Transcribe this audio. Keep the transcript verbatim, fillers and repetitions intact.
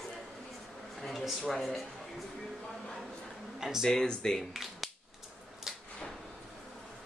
And just write it. And so Desde.